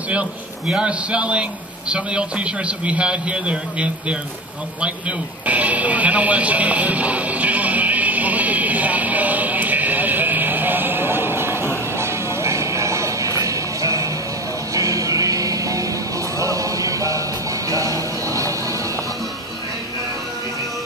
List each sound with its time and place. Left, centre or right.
0.1 s a man's voice: centre
5.5 s music: centre; by 18.8 s right